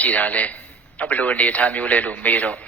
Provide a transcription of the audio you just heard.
ရှိတာလဲ၊ ဘယ်လိုအနေအထားမျိုးလဲလို့မေးတော့။